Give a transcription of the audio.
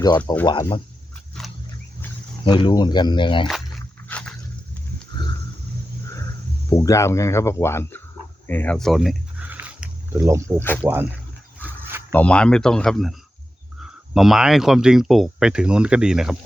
หยอดผักหวานมั้ง ไม่รู้เหมือนกันยังไง ปลูกยากเหมือนกันครับผักหวาน นี่ครับโซนนี้ จะลองปลูกผักหวาน หน่อไม้ไม่ต้องครับ หน่อไม้ความจริงปลูกไปถึงนู้นก็ดีนะครับ